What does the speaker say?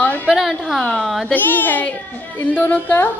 और पराठा, दही है इन दोनों का।